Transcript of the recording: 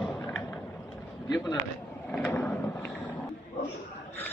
Video बना रहे।